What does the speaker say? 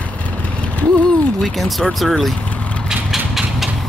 Woohoo! The weekend starts early.